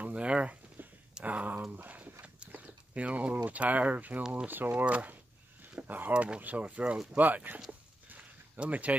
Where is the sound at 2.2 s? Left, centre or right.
Right.